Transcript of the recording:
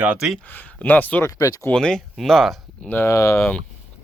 На 45 коней, на.